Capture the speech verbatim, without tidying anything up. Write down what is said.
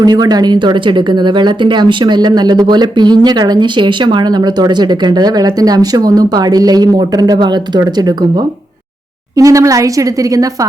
തുണി കൊണ്ടാണ് ഇനി തുടച്ചെടുക്കുന്നത്. വെള്ളത്തിന്റെ അംശമെല്ലാം നല്ലതുപോലെ പിഴിഞ്ഞ് കളഞ്ഞ ശേഷമാണ് നമ്മൾ തുടച്ചെടുക്കേണ്ടത്. വെള്ളത്തിന്റെ അംശമൊന്നും പാടില്ല ഈ മോട്ടറിന്റെ ഭാഗത്ത് തുടച്ചെടുക്കുമ്പോൾ. ഇനി നമ്മൾ അഴിച്ചെടുത്തിരിക്കുന്ന.